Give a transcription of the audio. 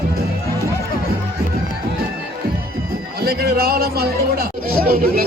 మళ్ళీ ఇక్కడ రావాలమ్మా కూడా.